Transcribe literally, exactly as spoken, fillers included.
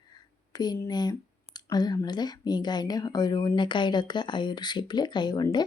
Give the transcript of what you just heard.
പിന്നെ അത് നമ്മളത് മീൻകായന്റെ ഒരു ഉന്നക്കായുടെ ഒക്കെ ആ ഒരു ഷേപ്പിൽ കൈ കൊണ്ട്.